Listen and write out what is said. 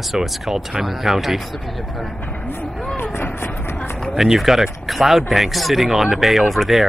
So it's called Taimun County. And you've got a cloud bank sitting on the bay over there.